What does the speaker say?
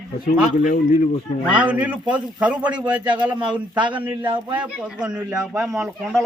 పశువులకు లేవు, నీళ్లు పోసుకునే మాకు నీళ్లు పోసు కరువు పడి పోయే మాకు తాగని నీళ్ళు లేకపోయా, పోసుకొని నీళ్ళు లేకపోయా, మా కొండలు.